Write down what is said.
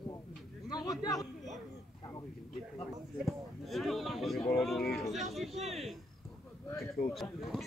On est en retard.